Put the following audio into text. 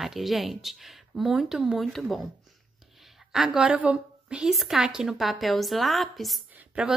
Gente. Muito, muito bom. Agora, eu vou riscar aqui no papel os lápis para